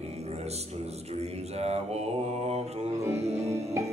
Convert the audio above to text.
In restless dreams I walked alone.